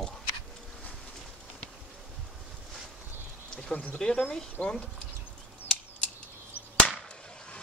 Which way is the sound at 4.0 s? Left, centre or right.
Centre.